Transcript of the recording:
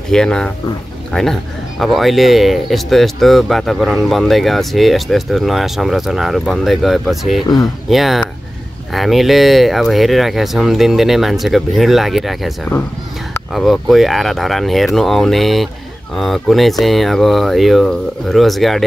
थिएन हैन। अब अहिले यस्तो यस्तो वातावरण बन्दै गएपछि, यस्तो यस्तो नयाँ संरचनाहरू बन्दै गएपछि यहाँ हामीले अब हेरिराखेका छौँ, दिनदिनै मान्छेको भिड लागिराखेको छ। अब कोही आरा धरान हेर्नु आउने, कुनै चाहिँ अब यो रोज गार्डन।